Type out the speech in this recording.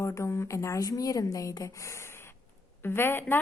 Enerjim yerimdeydi. Ve